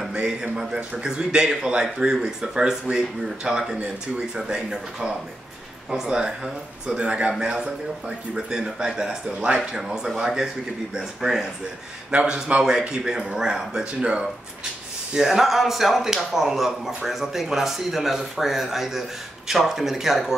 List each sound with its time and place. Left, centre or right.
0.1 s speech: centre
12.1 s speech: right
12.4 s speech: centre
14.0 s speech: right
15.1 s speech: centre